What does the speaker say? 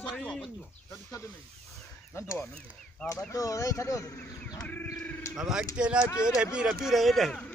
ٻچو آ، ڇڏ ڇڏ نه، ننڍو آ، ننڍو آ. ها ٻچو رهي ڇڏيوس. بابا اڳتي نه اچ، هيڏي بيهه رهه، بيهه رهه هيڏي.